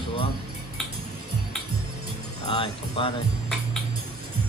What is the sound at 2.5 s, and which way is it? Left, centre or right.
Speech, centre.